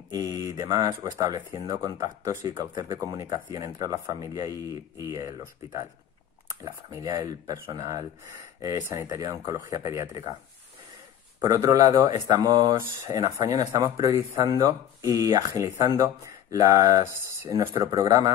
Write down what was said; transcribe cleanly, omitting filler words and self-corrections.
Y demás, o estableciendo contactos y cauces de comunicación entre la familia y el hospital. La familia, el personal sanitario de oncología pediátrica. Por otro lado, estamos en Afanion, estamos priorizando y agilizando nuestro programa.